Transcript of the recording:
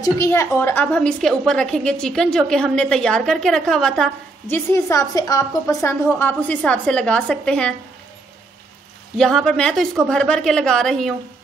चुकी है और अब हम इसके ऊपर रखेंगे चिकन जो कि हमने तैयार करके रखा हुआ था। जिस हिसाब से आपको पसंद हो आप उस हिसाब से लगा सकते हैं। यहाँ पर मैं तो इसको भर भर के लगा रही हूँ।